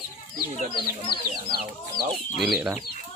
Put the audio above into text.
Dili ba doon ang lamang kaya ana sabaw? Dili ra.